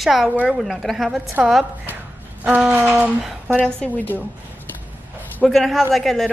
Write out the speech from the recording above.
Shower. We're not gonna have a tub. What else did we do? We're gonna have like a little